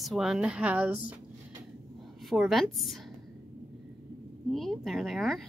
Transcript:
This one has 4 vents. There they are.